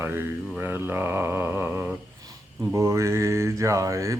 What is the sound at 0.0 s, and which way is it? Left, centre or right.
Mantra, right.